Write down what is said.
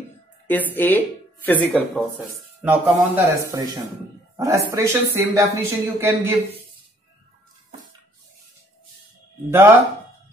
Is a physical process. Now come on the respiration. Respiration, same definition you can give. The